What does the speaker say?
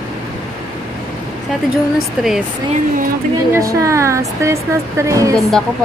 Si Ate Jonah stress. Ayan mo, tingnan niya siya. Stress na stress. Ang ganda ko.